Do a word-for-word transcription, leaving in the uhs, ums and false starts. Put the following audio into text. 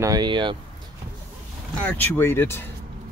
I uh, actuated.